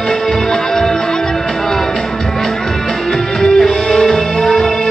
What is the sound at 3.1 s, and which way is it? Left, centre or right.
Music, centre.